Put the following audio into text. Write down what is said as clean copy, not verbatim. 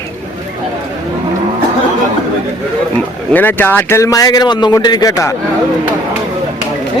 ഇങ്ങനെ ചാറ്റൽ മഴ ഇങ്ങനെ വന്നുകൊണ്ടിരിക്കട്ടാ.